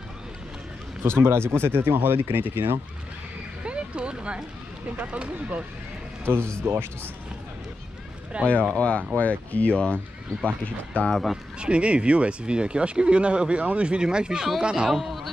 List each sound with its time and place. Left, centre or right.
1.0 s speech: right
3.6 s a sound: right
4.9 s speech: right
6.2 s a man's voice: right
8.3 s speech: right
8.7 s speech: left
11.6 s speech: right
14.9 s a man's voice: centre